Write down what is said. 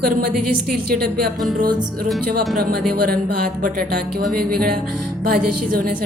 कुकरमध्ये जे स्टीलचे डबे आपण रोजच्या वापरामध्ये वरण भात, बटाटा किंवा वेगवेगळ्या भाज्या शिजवण्यासाठी.